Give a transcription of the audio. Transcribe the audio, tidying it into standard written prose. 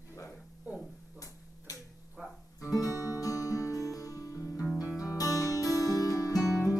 Vale. 1, 2, 3, 4.